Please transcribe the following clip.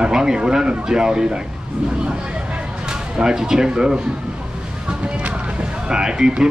来欢迎阮咱两只你来，来1000个，来鱼片。